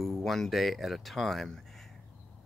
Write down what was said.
One day at a time.